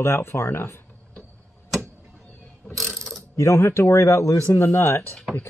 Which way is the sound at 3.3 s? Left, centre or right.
Left.